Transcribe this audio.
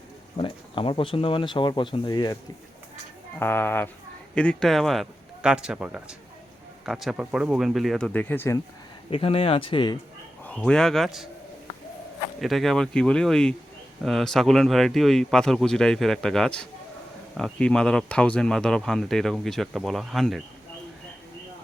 মানে আমার পছন্দ মানে সবার পছন্দ এই আর কি। আর এদিকটায় আবার কাঠচাপা গাছ, কাঠচাপার পরে বোগেনভেলিয়া তো দেখেছেন। এখানে আছে হোয়া গাছ, এটাকে আবার কি বলি, ওই সাকুলেন্ট ভ্যারাইটি, ওই পাথরকুচি টাইপের একটা গাছ, কি mother of thousand, mother of hundred, এরকম কিছু একটা বলা, 100।